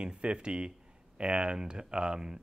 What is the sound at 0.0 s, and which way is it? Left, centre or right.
Speech, right.